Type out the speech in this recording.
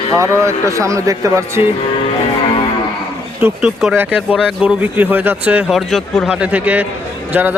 আরও একটা সামনে দেখতে পাচ্ছি, টুকটুক করে একের পর এক গরু বিক্রি হয়ে যাচ্ছে হযরতপুর হাটে থেকে। যারা।